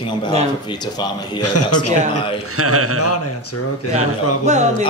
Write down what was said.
On behalf of Vita Pharma here, that's not my non-answer. Okay, no problem. Well, I mean,